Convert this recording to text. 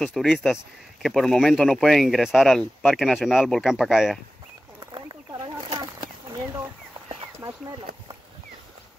Turistas que por el momento no pueden ingresar al Parque Nacional Volcán Pacaya. Pero pronto estarán acá comiendo marshmallows.